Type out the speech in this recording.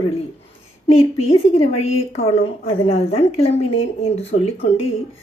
நீர் பேசுகிற வழியை காணோம், அதனால் தான் கிளம்பினேன் என்று சொல்லிக்கொண்டே.